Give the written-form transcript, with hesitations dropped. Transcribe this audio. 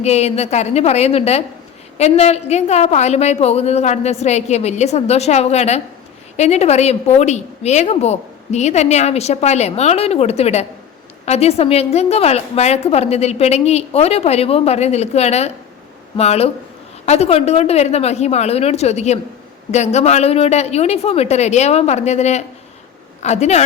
എന്ന് കരഞ്ഞു പറയുന്നുണ്ട്. എന്നാൽ ഗംഗ ആ പാലുമായി പോകുന്നത് കാണുന്ന ശ്രേയയ്ക്ക് വലിയ സന്തോഷമാവുകയാണ്. എന്നിട്ട് പറയും, പോടി, വേഗം പോ, നീ തന്നെ ആ വിഷപ്പാല് മാളുവിന് കൊടുത്തുവിട്. അതേസമയം ഗംഗ വഴക്ക് പറഞ്ഞതിൽ പിണങ്ങി ഓരോ പരുവവും പറഞ്ഞ് നിൽക്കുകയാണ് മാളു. അത് കൊണ്ടുകൊണ്ട് വരുന്ന മഹി മാളുവിനോട് ചോദിക്കും, ഗംഗ മാളുവിനോട് യൂണിഫോം ഇട്ട് റെഡിയാവാൻ പറഞ്ഞതിന് അതിനാണ്.